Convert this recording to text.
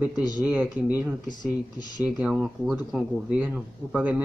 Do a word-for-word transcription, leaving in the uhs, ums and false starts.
B T G é que mesmo que se que chegue a um acordo com o governo, o pagamento.